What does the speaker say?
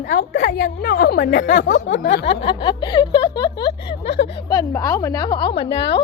เอากะยังน้องเอามะนาว เปิ้นบ่เอามะนาว เอามะนาว